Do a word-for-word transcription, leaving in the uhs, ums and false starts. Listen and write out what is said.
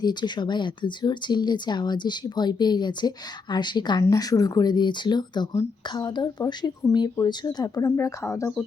দিয়েছে সবাই, এত জোর চিল্লেছে, আওয়াজে সে ভয় পেয়ে গেছে আর সে কান্না শুরু করে দিয়েছিল তখন। খাওয়া দাওয়ার পর সে ঘুমিয়ে পড়েছিল। তারপর আমরা খাওয়া দাওয়া।